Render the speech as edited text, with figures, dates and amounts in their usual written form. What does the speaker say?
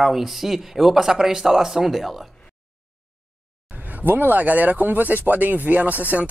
Em si, eu vou passar para a instalação dela. Vamos lá, galera, como vocês podem ver, a nossa central